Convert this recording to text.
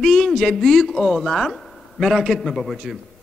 Deyince büyük oğlan, Merak etme babacığım.